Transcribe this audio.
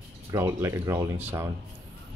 Growl, like a growling sound.